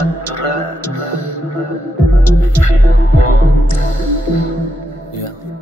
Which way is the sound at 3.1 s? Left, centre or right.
Left.